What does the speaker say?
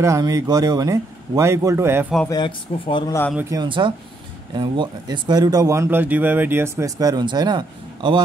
हामी गऱ्यौँ भने y equal to f of एक्सको formula हाम्रो के हुन्छ? Square root of one plus dy by डिएक्सको square हुन्छ, होइन? अब।